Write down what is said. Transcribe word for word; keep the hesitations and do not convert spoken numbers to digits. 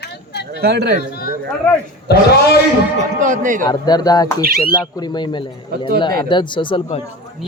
Third raid. ಅರ್ಧ ಅರ್ಧ ಹಾಕಿ ಚೆಲ್ಲಾಕುರಿ ಮೈ ಮೇಲೆ ಎಲ್ಲ ಅರ್ಧ ಸ್ವಲ್ಪ ಸ್ವಲ್ಪ ಹಾಕಿ.